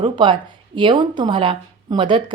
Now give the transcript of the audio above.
रूपात येऊन तुम्हाला मदत.